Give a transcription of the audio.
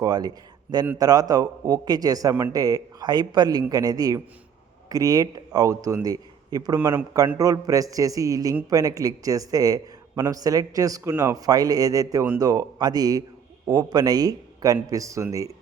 Then తర్వాత okay చేసామంటే hyper link అనేది క్రియేట్ అవుతుంది. ఇప్పుడు మనం కంట్రోల్ ప్రెస్ చేసి ఈ లింక్ పైన క్లిక్ చేస్తే మనం సెలెక్ట్ చేసుకున్న ఫైల్ ఏదైతే ఉందో అది ఓపెన్ అయ్యి కనిపిస్తుంది.